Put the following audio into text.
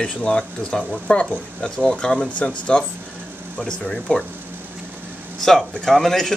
Lock does not work properly. That's all common sense stuff, but it's very important. So, the combination